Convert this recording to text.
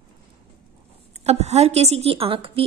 अब हर किसी की आंख भी